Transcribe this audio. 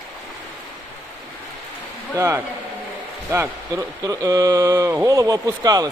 Так. Так, голову опускали.